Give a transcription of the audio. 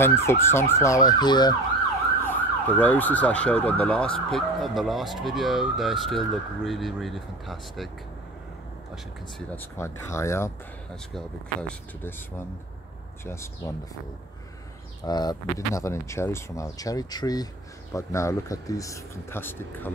10-foot sunflower here. The roses I showed on the last video, they still look really, really fantastic. As you can see, that's quite high up. Let's go a bit closer to this one. Just wonderful. We didn't have any cherries from our cherry tree, but now look at these fantastic colors.